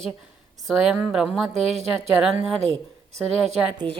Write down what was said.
स्वयं ब्रह्मतेज चरण झाले. सूर्याच्या तेजाने.